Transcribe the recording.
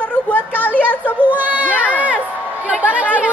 Seru buat kalian semua. Yes. Tebak lagu.